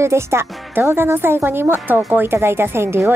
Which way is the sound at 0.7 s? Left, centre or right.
Right.